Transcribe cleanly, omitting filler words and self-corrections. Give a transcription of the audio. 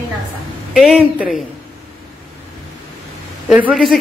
Entre. Él fue el que se